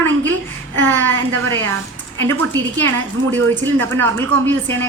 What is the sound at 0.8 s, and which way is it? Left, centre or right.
Speech, centre.